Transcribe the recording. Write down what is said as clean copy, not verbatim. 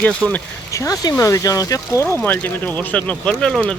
1186માં વેચાણો છે. કોરો માલ છે મિત્રો, વરસાદનો પલળેલો નથી.